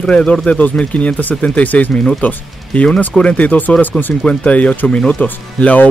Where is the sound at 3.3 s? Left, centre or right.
Left.